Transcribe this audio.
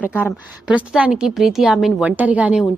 ప్రకారం ప్రస్తుతానికి ప్రీతి అమీన్ ఒంటరిగానే.